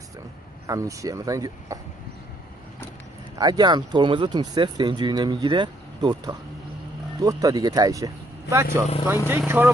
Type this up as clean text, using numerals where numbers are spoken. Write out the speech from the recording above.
همیشه مثلا اینجوری، اگه هم ترمزتون سفت اینجوری نمی‌گیره، دوتا دیگه تایشه. بچه ها تا اینجا کارو.